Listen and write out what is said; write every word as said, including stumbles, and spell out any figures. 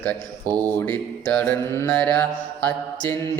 ഓടിത്തടന്നര അച്ഛന്റെ.